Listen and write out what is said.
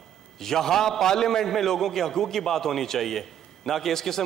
यहाँ पार्लियामेंट में लोगों के हकूक़ की बात होनी चाहिए, ना कि इस किस्म।